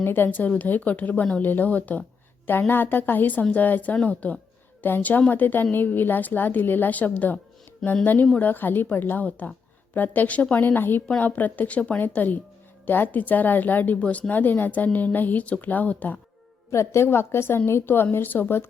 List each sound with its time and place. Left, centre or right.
0.0 s a woman's voice: left
16.7 s a woman's voice: left